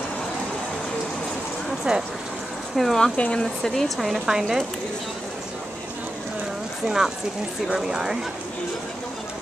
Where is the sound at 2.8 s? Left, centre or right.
Centre.